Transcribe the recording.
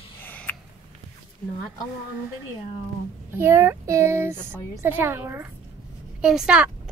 Not a long video. Here is the tower. And stop.